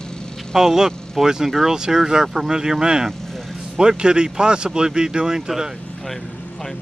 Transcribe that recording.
Oh, look, boys and girls, here's our familiar man. What could he possibly be doing today? I'm